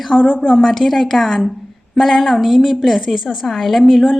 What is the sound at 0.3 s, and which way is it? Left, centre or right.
Speech, centre.